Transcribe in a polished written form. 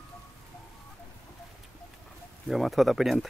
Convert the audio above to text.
យកមកថតតែពីអ្នក។